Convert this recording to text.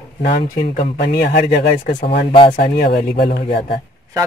नामचीन कंपनी है, हर जगह इसका सामान बआसानी अवेलेबल हो जाता है।